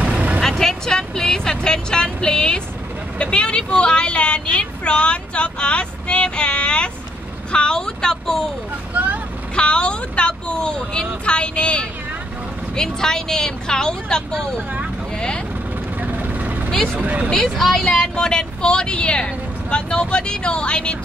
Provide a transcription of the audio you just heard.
Attention please, attention please. The beautiful island in front of us named as เขาตะปู เขาตะปู in Thai name. In Thai name เขาตะปู Yeah. This island more than 40 years, but nobody know. I mean.